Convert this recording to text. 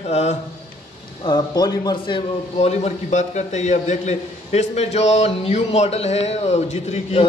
Polymer की बात करते हैं, ये आप देख लें, इसमें जो न्यू मॉडल है G3 की।